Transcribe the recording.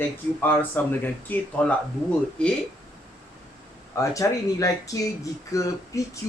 QR sama dengan K tolak 2A. Cari nilai K jika PQ.